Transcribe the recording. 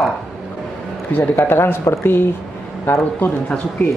Bisa dikatakan seperti Naruto dan Sasuke.